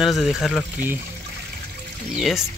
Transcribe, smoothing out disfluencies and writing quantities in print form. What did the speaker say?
Ganas de dejarlo aquí. Y es.